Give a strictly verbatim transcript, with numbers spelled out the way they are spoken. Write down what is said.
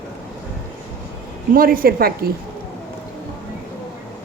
মরিচের ফাঁকি।